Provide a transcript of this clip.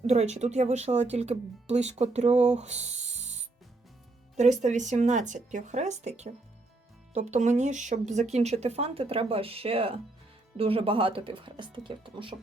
До речі, тут я вишила тільки близько 318 півхрестиків. Тобто мені, щоб закінчити фанти, треба ще дуже багато півхрестиків, тому що